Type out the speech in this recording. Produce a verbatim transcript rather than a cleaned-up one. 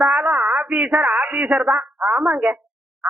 Officer officer தான். ஆமாங்க.